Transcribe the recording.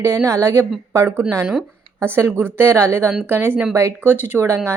అని అలాగే పడుకున్నాను. అసలు గుర్తే రాలేదు. అందుకనేసి నేను బయటకు వచ్చి చూడంగానే.